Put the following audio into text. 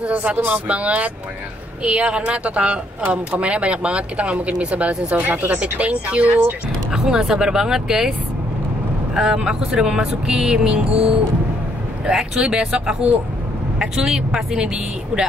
Satu-satu, maaf banget. Semuanya. Iya, karena total komennya banyak banget, kita nggak mungkin bisa balasin satu-satu. Tapi thank you. Aku nggak sabar banget, guys. Aku sudah memasuki minggu. Actually besok aku, actually pas ini di udah.